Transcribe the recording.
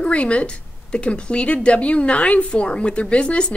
Agreement, the completed W-9 form with their business